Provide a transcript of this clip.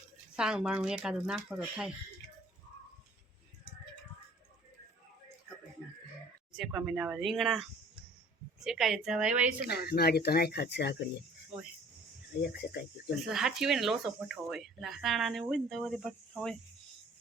સાણું બાણું એકાદું નાખો તો થાય. શેકવા મહિના આવે રીંગણા શેકાઈ જવા આવ્યા છે ને. ના, હજી તો નાખ્યા જ છે આગળ. હોય. એક શેકાઈ ગયું. પછી હાથી હોય ને લોસો પઠો હોય, એટલે સાણા ને હોય ને તો બધી ભઠ્ઠો હોય.